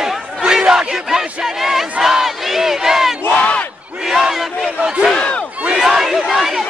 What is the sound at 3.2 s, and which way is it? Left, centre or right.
Battle cry, left.